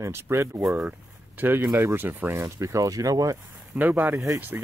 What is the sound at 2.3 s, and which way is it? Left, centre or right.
Speech, right.